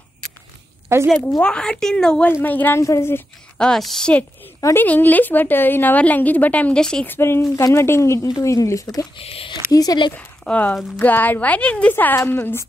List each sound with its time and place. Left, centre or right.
0.9 s a woman's voice: right
1.4 s a woman's voice: centre
2.4 s a woman's voice: left
2.8 s speech: left
3.5 s a woman's voice: centre
4.7 s a woman's voice: left
6.8 s a woman's voice: centre
7.1 s speech: left
9.7 s speech: left
10.5 s a woman's voice: centre
11.0 s a woman's voice: left
11.9 s a woman's voice: left